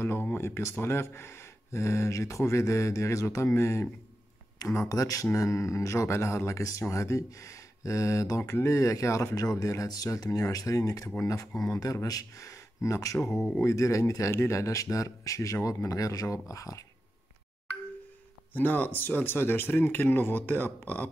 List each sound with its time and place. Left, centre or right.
0.0 s a sound: left
0.7 s speech: left
4.8 s speech: left
8.6 s speech: left
13.2 s speech: centre
13.6 s speech: left
15.5 s speech: left
18.5 s speech: left